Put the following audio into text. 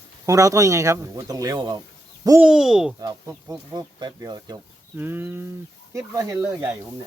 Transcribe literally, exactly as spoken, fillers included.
ของเราต้องยังไงครับ ผมก็ต้องเร็วครับ บู ครับปุ๊บปุ๊บปุ๊บแป๊บเดียวจบ อืม คิดว่าเฮลเลอร์ใหญ่ผมเนี่ย